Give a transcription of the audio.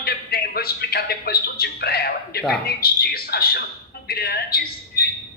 Eu vou explicar depois tudo para ela. Independente disso, as chances são grandes.